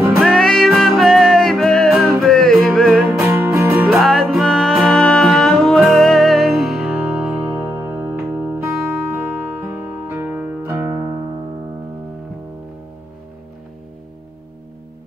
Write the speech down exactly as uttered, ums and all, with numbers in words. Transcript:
Baby, baby, baby, light my way.